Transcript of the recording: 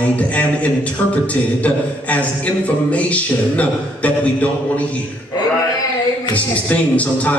And interpreted as information that we don't want to hear. All right. There's these things sometimes.